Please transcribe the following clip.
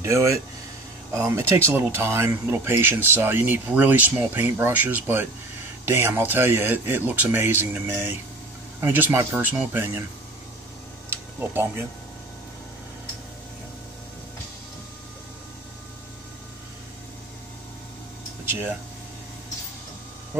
Do it. It takes a little time, a little patience. You need really small paint brushes, but damn, I'll tell you, it looks amazing to me. I mean, just my personal opinion. Little pumpkin. But yeah.